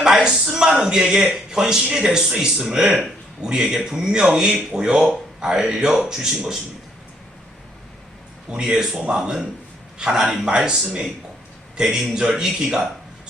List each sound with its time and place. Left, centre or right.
0.0 s speech: centre
8.4 s speech: centre
11.8 s speech: centre